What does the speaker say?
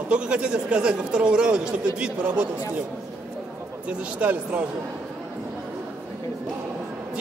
Только хотел тебе сказать во втором раунде, чтобы ты твит поработал с ним. Тебе засчитали сразу же.